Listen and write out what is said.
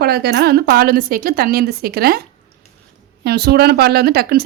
பாலாக இருக்கிறதுனால வந்து பால் வந்து சேர்க்கல, தண்ணி வந்து சேர்க்குறேன். சூடான பாலில் வந்து டக்குன்னு.